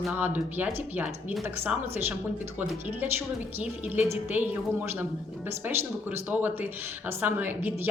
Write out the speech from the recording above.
Нагадую, 5,5. Він так само, цей шампунь підходить і для чоловіків, і для дітей. Його можна безпечно використовувати саме від